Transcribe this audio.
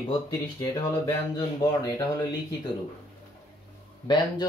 32টি। এটা হলো ব্যঞ্জন বর্ণ, এটা হলো লিখিত রূপ। ব্যঞ্জন।